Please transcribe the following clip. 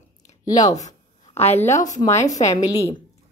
Love. I love my family.